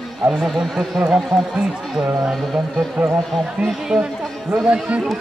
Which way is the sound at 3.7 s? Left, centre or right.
Centre.